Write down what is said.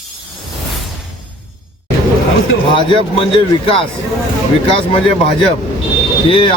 भाजप म्हणजे विकास, विकास म्हणजे भाजप हे.